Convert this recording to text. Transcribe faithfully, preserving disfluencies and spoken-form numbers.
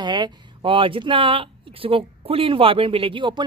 है और जितना इसको खुली इन्वायरमेंट मिलेगी, ओपन।